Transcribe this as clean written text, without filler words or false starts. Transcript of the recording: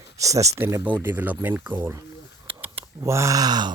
Sustainable Development Goal. Wow.